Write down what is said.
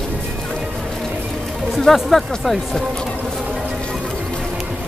Сюда, сюда, красавица.